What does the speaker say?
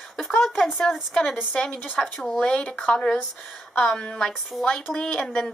With colored pencils, it's kind of the same. You just have to lay the colors like slightly and then